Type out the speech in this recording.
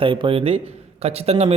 అయిపోయింది. ఖచ్చితంగా మీరు.